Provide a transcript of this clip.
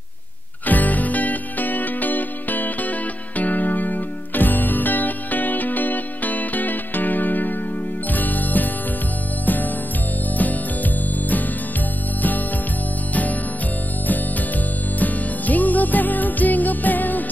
Jingle bell, jingle bell.